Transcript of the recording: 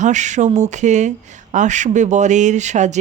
হাস্য মুখে আসবে বরের সাজে।